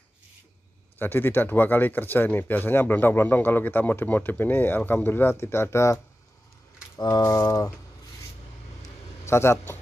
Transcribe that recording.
Jadi tidak dua kali kerja ini. Biasanya belentong-belentong kalau kita modif-modif ini, alhamdulillah tidak ada cacat.